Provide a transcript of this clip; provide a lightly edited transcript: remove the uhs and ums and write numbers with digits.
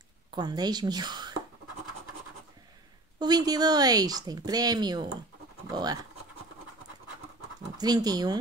Com 10 mil. O 22 tem prémio. Boa. O 31.